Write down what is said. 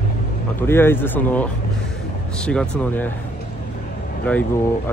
まあ、とりあえずその4月のね、ライブを。